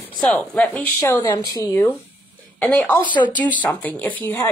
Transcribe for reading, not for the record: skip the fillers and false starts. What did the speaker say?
So let me show them to you. And they also do something. If you